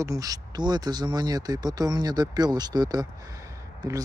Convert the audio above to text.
Думаю, что это за монета? И потом мне доперло, что это.